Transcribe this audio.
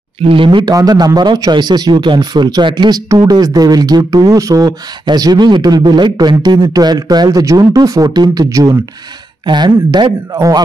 limit on the number of choices you can fill. So at least 2 days they will give to you. So assuming it will be like 12th June to 14th June, and that